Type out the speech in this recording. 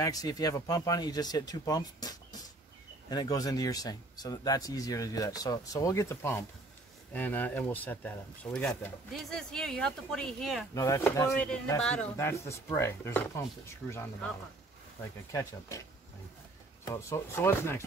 Actually, if you have a pump on it, you just hit two pumps, and it goes into your sink. So that's easier to do that. So we'll get the pump, and we'll set that up. So we got that. This is here. You have to put it here. No, that's Pour it in the bottle. That's the spray. There's a pump that screws on the bottle, like a ketchup thing. So what's next?